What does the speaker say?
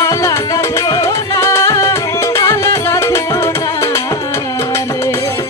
মালা গাঁথবো না, মালা গাঁথবো না রে।